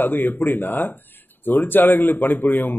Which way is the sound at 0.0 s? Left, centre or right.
Left.